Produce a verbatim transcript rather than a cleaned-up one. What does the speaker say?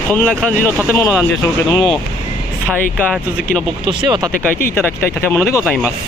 こんな感じの建物なんでしょうけども、再開発好きの僕としては建て替えていただきたい建物でございます。